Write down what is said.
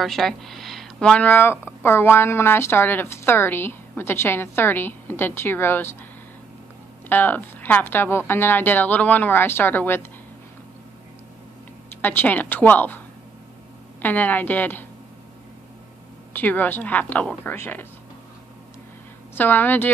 Crochet. One row, or one when I started of 30 with a chain of 30, and did 2 rows of half double, and then I did a little one where I started with a chain of 12, and then I did 2 rows of half double crochets. So what I'm going to do